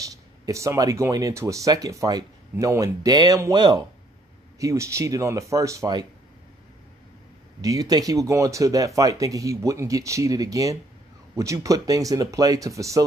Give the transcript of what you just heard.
If somebody going into a second fight knowing damn well he was cheated on the first fight, do you think he would go into that fight thinking he wouldn't get cheated again? Would you put things into play to facilitate?